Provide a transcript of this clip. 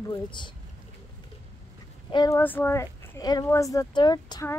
Bridge. It was the third time.